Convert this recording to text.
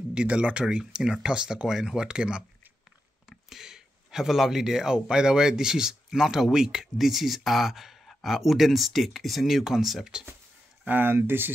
Did the lottery, toss the coin, what came up. Have a lovely day. Oh, by the way, this is not a wick. This is a wooden stick. It's a new concept. And this is